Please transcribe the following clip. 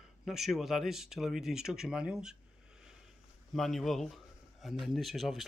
Not sure what that is till I read the instruction manual. And then this is obviously